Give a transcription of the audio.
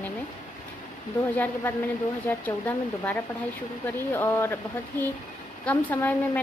में। 2000 के बाद मैंने 2014 में दोबारा पढ़ाई शुरू करी और बहुत ही कम समय में।